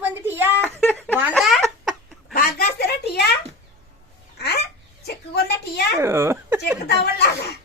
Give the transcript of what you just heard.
ఉంది టీయా? బాగుందా? బాగా కాస్తారా టీయా? చిక్కగుందా టీయా? చిక్క తవ్వలాగా.